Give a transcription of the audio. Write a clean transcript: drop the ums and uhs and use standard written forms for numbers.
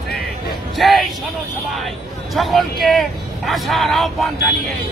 সেই স্মরণসভায় সকলকে আসার আহ্বান জানিয়ে।